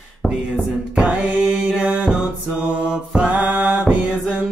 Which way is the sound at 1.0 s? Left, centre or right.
Right.